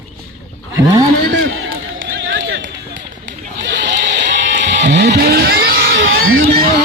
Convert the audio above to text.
വീണ്ടും.